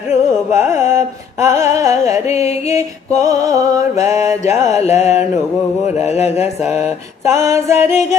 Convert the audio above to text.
ரூபா ஹரியே கோர்வ ஜால நுகுரக ச சா சரி.